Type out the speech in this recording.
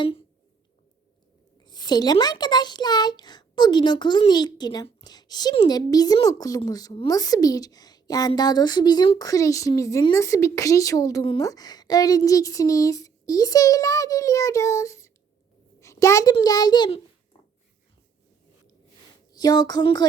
Selam arkadaşlar. Bugün okulun ilk günü. Şimdi bizim okulumuzun nasıl bir, yani daha doğrusu bizim kreşimizin nasıl bir kreş olduğunu öğreneceksiniz. İyi seyirler diliyoruz. Geldim geldim. Ya kanka.